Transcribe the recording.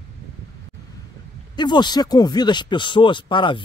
E você convida as pessoas para